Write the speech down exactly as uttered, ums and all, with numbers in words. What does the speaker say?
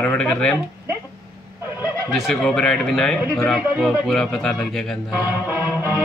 Forward कर रहे हैं हम, जिससे कॉपीराइट भी ना आए और आपको पूरा पता लग जाएगा अंदाजा।